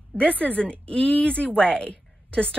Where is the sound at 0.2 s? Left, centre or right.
Left.